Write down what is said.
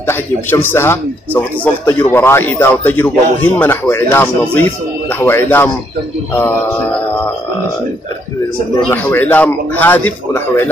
تحجب شمسها. سوف تظل تجربة رائدة وتجربة مهمة نحو إعلام نظيف، نحو إعلام هادف، ونحو إعلام.